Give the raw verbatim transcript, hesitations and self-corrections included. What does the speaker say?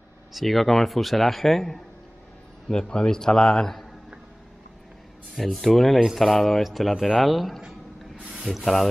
Sigo con el fuselaje. Después de instalar el túnel, he instalado este lateral, he instalado